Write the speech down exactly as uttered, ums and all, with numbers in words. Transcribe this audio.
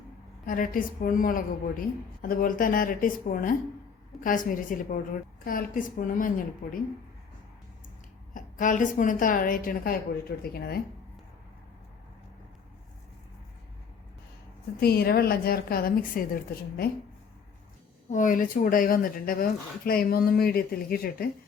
അര ടീസ്പൂൺ മുളക് പൊടി, അതുപോലെ തന്നെ അര teaspoon Kashmiri chilli powder, കാൽ ടീസ്പൂണ് മഞ്ഞൾപ്പൊടി, കാൽ ടീസ്പൂണ് താഴെയായിട്ടാണ് കായപ്പൊടി ഇട്ട് കൊടുത്തിരിക്കണത്. ഇത് തീരെ വെള്ളം ചേർക്കാതെ മിക്സ് ചെയ്തെടുത്തിട്ടുണ്ട്. ഓയിൽ ചൂടായി വന്നിട്ടുണ്ട്. അപ്പം ഫ്ലെയിം ഒന്ന് മീഡിയത്തിലേക്ക് ഇട്ടിട്ട്.